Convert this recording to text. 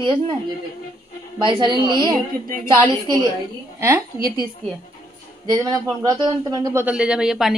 इसमें भाई सारी लिए 40 के लिए हैं, ये 30 की है। जैसे मैंने फोन करा तो मैंने बोतल ले जा भैया पानी।